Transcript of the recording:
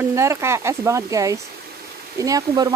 Bener kayak es banget guys. Ini aku baru.